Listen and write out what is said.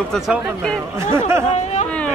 구독자 처음 만나요.